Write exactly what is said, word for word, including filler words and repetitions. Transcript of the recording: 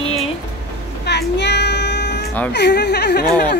오빠 안녕. 아, 고마워.